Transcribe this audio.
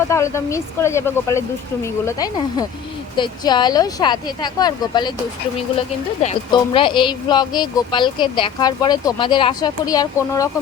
তাহলে তো মিস করে যাবে গোপালের দুষ্টুমিগুলো, তাই না? তো চলো সাথে থাকো আর গোপালের দুষ্টুমিগুলো কিন্তু দেখো। তোমরা এই ভ্লগে গোপালকে দেখার পরে তোমাদের আশা করি আর কোনো রকম।